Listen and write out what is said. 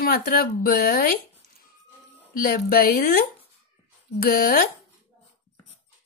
मात्रा बै, ल बैल, ग।